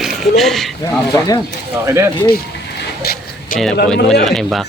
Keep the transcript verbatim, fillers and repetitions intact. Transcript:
Okay na. Okay na yan. Ayan na po, ito malalaking baka.